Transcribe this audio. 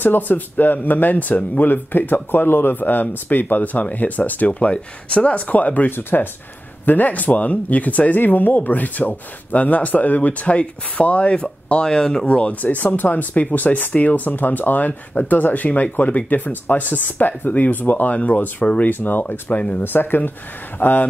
A lot of momentum, will have picked up quite a lot of speed by the time it hits that steel plate. So that's quite a brutal test. The next one, you could say, is even more brutal, and that's that they would take 5 iron rods. It's sometimes people say steel, sometimes iron. That does actually make quite a big difference. I suspect that these were iron rods for a reason I'll explain in a second.